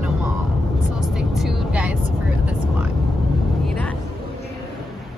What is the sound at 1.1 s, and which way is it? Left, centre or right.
Vehicle, centre.